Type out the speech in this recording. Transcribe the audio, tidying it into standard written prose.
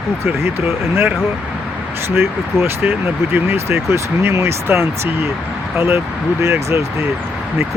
Укргідроенерго йшли кошти на будівництво якоїсь мнимої станції, але буде як завжди.